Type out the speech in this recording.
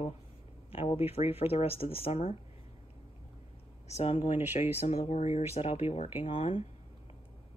I will be free for the rest of the summer. So I'm going to show you some of the warriors that I'll be working on.